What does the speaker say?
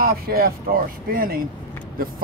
Shaft starts spinning, the